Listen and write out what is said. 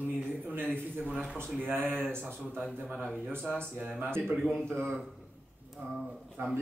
Un edificio con unas posibilidades absolutamente maravillosas y además. Mi pregunta también.